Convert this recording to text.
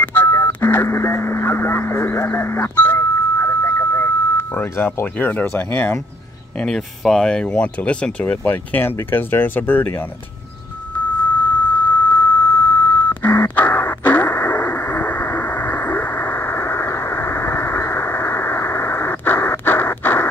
For example, here there's a ham, and if I want to listen to it, I can't because there's a birdie on it.